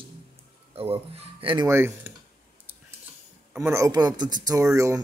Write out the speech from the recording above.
Oh well. Anyway, I'm gonna open up the tutorial.